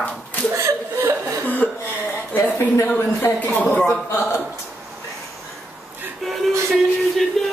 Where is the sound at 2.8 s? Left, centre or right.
Left.